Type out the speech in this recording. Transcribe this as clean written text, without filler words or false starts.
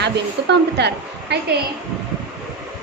క్యాబిన్కు పంపుతారు. అయితే.